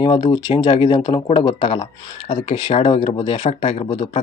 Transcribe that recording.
ನೀವು ಅದು ಚೇಂಜ್ ಆಗಿದೆ ಅಂತಲೂ ಕೂಡ ಗೊತ್ತಾಗಲ್ಲ. ಅದಕ್ಕೆ ಶ್ಯಾಡೋ ಆಗಿರ್ಬೋದು, ಎಫೆಕ್ಟ್ ಆಗಿರ್ಬೋದು.